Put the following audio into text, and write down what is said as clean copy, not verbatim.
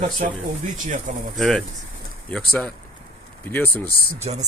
Kaçak olduğu için yakalamak Evet. Yoksa biliyorsunuz. Canı.